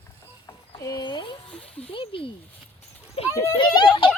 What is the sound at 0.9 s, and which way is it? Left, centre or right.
Speech, left.